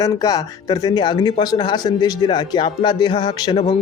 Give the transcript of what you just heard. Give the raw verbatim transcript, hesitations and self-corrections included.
का तर त्यांनी अग्नीपासून हा संदेश दिला की आपला देह हा क्षणभंगुर.